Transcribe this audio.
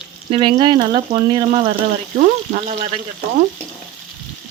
இந்த வெங்காயம் நல்லா பொன்னிறமாக வர்ற வரைக்கும் நல்லா வதங்கட்டும்.